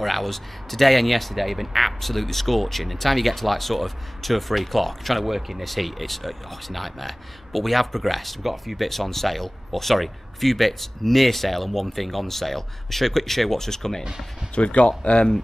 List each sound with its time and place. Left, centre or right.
0.0 s speech: centre
14.5 s speech: left